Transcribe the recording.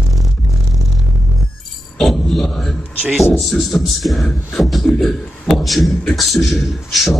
Online. Jesus. Full system scan completed. Launching excision. Shot.